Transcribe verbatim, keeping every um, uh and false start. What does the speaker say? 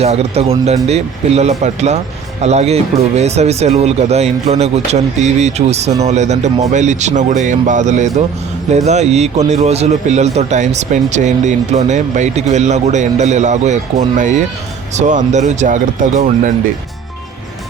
జాగ్రత్తగా ఉండండి పిల్లల పట్ల. అలాగే ఇప్పుడు వేసవి సెలవులు కదా, ఇంట్లోనే కూర్చొని టీవీ చూస్తున్నాం లేదంటే మొబైల్ ఇచ్చినా కూడా ఏం బాధ లేదు. లేదా ఈ కొన్ని రోజులు పిల్లలతో టైం స్పెండ్ చేయండి ఇంట్లోనే. బయటికి వెళ్ళినా కూడా ఎండలు ఎలాగో ఎక్కువ ఉన్నాయి. సో అందరూ జాగ్రత్తగా ఉండండి.